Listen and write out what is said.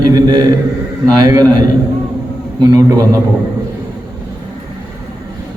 ഇതിന്റെ നായകനായി മുന്നോട്ട് വന്നപ്പോൾ.